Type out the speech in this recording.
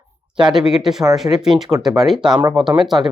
সার্টিফিকেটটি সরাসরি প্রিন্ট করতে পারি। তো আমরা প্রথমে